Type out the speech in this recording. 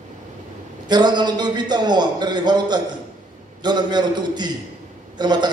Kerea ga na dau veitalanoa me rawa ni vakarautaki dua na mero tou ti ena mataka.